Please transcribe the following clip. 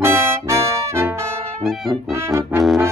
(no speech)